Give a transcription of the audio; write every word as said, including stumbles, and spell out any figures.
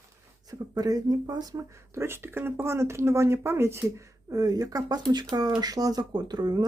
Це попередні пасми. До речі, таке непогане тренування пам'яті, яка пасмочка йшла за котрою.